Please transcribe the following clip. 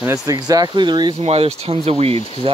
And that's exactly the reason why there's tons of weeds, because